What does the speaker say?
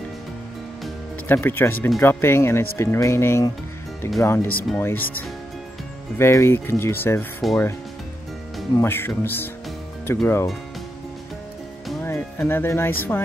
The temperature has been dropping and it's been raining. The ground is moist. Very conducive for mushrooms to grow. All right, another nice find.